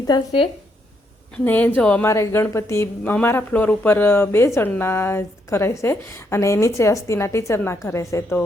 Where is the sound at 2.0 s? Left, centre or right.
Left.